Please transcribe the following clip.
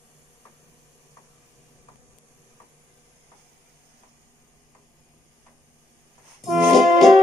(no speech)